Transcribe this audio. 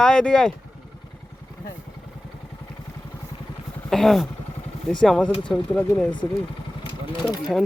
আয় এদিকে আয়। এসে আমার সাথে ছবি তোলার জন্য এসেছে রে। সব ফ্যান।